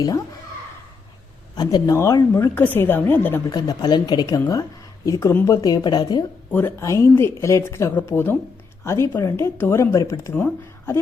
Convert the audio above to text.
அந்த நாள் முழுக்க செய்தாலுமே அந்த நம்மளுக்கு அந்த பலன் கிடைக்குங்க. இதுக்கு ரொம்ப தேவைப்படாது. ஒரு 5 இலை எடுத்துக்கிட்டால் கூட போதும். அதே போல் வந்துட்டு துவரம் பருப்பு எடுத்துக்கணும். அதே.